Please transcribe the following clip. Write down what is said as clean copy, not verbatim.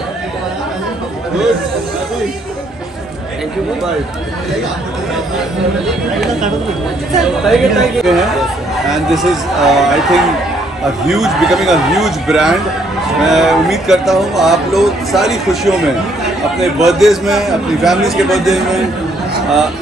Thank you. Bye. And this is I think becoming a huge brand. मैं उम्मीद करता हूँ आप लोग सारी खुशियों में, अपने बर्थडेज में, अपनी फैमिलीज के बर्थडे में।